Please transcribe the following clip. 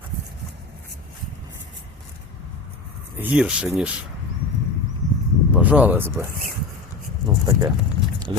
Гірше, ніж бажалось би. Ну, таке.